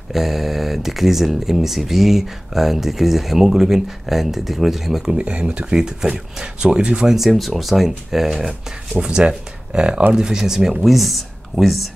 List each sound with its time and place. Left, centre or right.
0.1 s speech: centre
5.1 s speech: right
5.8 s speech: centre
7.2 s speech: centre
9.0 s speech: centre